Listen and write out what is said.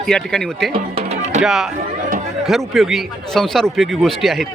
या ठिकाणी होते, ज्या घर उपयोगी, संसार उपयोगी गोष्टी आहेत.